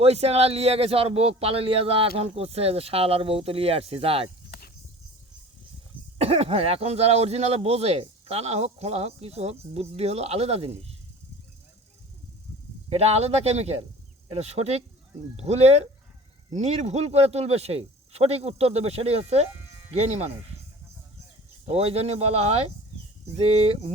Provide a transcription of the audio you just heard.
ওই চ্যাংড়া লিয়ে গেছে আর বউ পালে লিয়ে যা, এখন করছে যে শাল আর বউ তো লিয়ে আসছি যাক। এখন যারা অরিজিনালে বোঝে, কানা হোক খোলা হোক কিছু হোক, বুদ্ধি হলো আলাদা জিনিস, এটা আলাদা কেমিক্যাল, এটা সঠিক ভুলের নির্ভুল করে তুলবে, সে সঠিক উত্তর দেবে, সেটাই হচ্ছে জ্ঞানী মানুষ। তো ওই জন্যই বলা হয় যে।